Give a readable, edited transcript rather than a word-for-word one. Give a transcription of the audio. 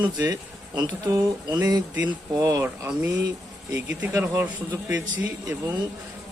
যে অন্তত অনেক দিন পর আমি এই গীতিকার হওয়ার সুযোগ পেয়েছি এবং।